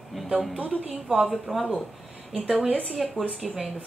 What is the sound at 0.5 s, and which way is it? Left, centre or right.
Speech, right.